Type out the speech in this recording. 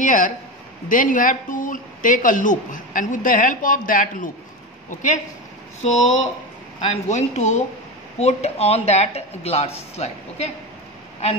Here, then you have to take a loupe, and with the help of that loupe, okay, so I am going to put on that glass slide, okay, and